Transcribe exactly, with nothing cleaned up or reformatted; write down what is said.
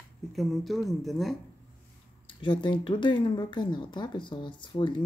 Fica muito linda, né? Já tem tudo aí no meu canal, tá, pessoal? As folhinhas.